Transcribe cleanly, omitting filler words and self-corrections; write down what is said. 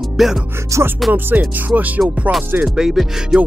better. Trust what I'm saying. Trust your process, baby. Your